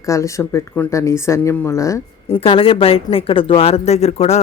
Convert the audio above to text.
కలశం పెట్టుకుంటాను ఈశాన్యం మూల. ఇంకా అలాగే బయటన ఇక్కడ ద్వారం దగ్గర కూడా.